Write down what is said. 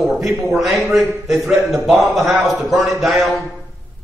People were angry. They threatened to bomb the house, to burn it down.